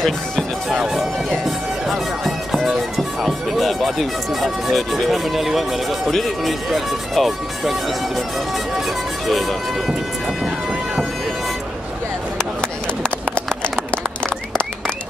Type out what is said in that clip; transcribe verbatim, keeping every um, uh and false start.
Prince is in the tower. Yes. Oh, right. Um, Pal's been there, but I do, I do like to heard you. The camera nearly went there. I got, oh, did it? When he dragged the, oh, he dragged this as he went past. Cheers, Anthony. Yeah.